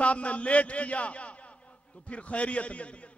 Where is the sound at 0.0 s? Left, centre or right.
Left.